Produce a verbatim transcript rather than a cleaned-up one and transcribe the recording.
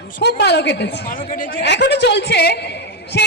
খুব ভালো কেটেছে, এখনো চলছে।